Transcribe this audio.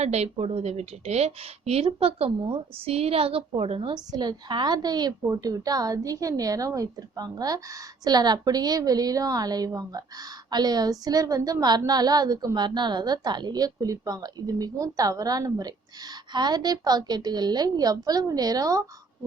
Tie போடுவதை விட்டுட்டு இரு பக்கமும் சீராக போடணும். சிலர் ஹேர் டையை போட்டுவிட்டு அதிக நேரம் வைத்திருப்பாங்க. சிலர் அப்படியே வெளியிலும் அலைவாங்க. சிலர் வந்து மறுநாளோ அதுக்கு மறுநாளாக தான் தலையே குளிப்பாங்க. இது மிகவும் தவறான முறை. ஹேர் டை பாக்கெட்டுகளில் எவ்வளவு நேரம்